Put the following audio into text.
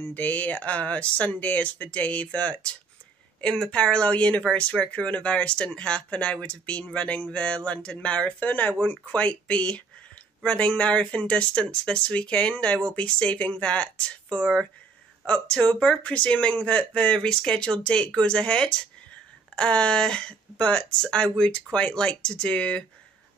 Sunday. Sunday is the day that in the parallel universe where coronavirus didn't happen, I would have been running the London Marathon. I won't quite be running marathon distance this weekend. I will be saving that for October, presuming that the rescheduled date goes ahead. But I would quite like to do